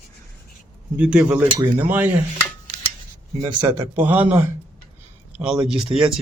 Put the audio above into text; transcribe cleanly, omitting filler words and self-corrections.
Біди великої немає. Не все так погано, але дістається.